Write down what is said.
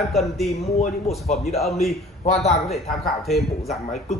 Cần tìm mua những bộ sản phẩm như là âm ly, hoàn toàn có thể tham khảo thêm bộ dàn máy cực.